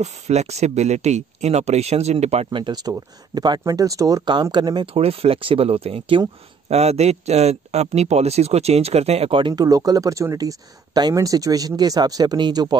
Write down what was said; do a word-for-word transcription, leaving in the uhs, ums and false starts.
Flexibility in operations in departmental store. Departmental store काम करने में थोड़े फ्लेक्सिबल होते हैं। क्यों? दे uh, अपनी पॉलिसीज़ को चेंज करते हैं according to local opportunities, time and situation के हिसाब से अपनी जो।